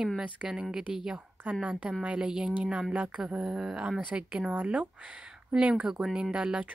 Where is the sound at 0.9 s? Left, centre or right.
Centre.